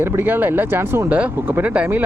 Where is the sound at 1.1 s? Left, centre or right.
Right.